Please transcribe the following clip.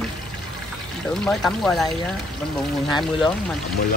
Tưởng mới tắm qua đây á, bên quận 20 lớn mà. Mưa.